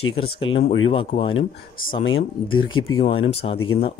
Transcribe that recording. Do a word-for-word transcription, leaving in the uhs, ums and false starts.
ശീഘ്രസ്ഖലനം ഒഴിവാക്കുവാനും സമയം ദീർഘിപ്പിക്കുവാനും സാധിക്കുന്ന.